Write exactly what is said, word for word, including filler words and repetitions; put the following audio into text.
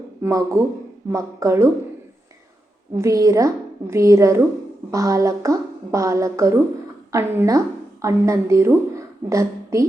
ಮಗು, ಮಕ್ಕಳು, ವೀರ, ವೀರರು, ಬಾಲಕ, ಬಾಲಕರು, ಅಣ್ಣ, ಅಣ್ಣಂದಿರು, ದತ್ತಿ.